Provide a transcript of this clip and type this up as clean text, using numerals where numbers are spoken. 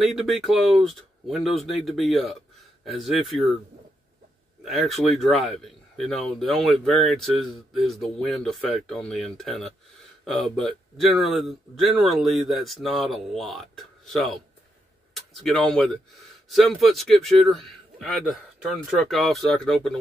Need to be closed, windows need to be up, as if you're actually driving. You know, the only variance is the wind effect on the antenna. But generally that's not a lot. So let's get on with it. 7-foot skip shooter. I had to turn the truck off so I could open the